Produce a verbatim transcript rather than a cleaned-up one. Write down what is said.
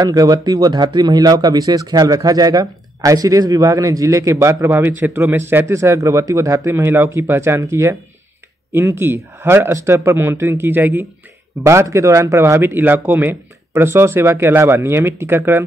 गर्भवती व धात्री महिलाओं का विशेष ख्याल रखा जाएगा। आईसीडीएस विभाग ने जिले के बाढ़ प्रभावित क्षेत्रों में सैंतीस हजार गर्भवती व धात्री महिलाओं की पहचान की है। इनकी हर स्तर पर मॉनिटरिंग की जाएगी। बाढ़ के दौरान प्रभावित इलाकों में प्रसव सेवा के अलावा नियमित टीकाकरण।